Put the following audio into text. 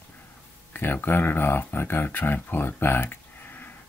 Okay, I've got it off, but I got to try and pull it back.